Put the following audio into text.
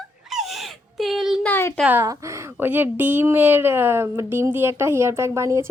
তেল না এটা, ওই যে ডিম দিয়ে একটা হেয়ার প্যাক বানিয়েছে।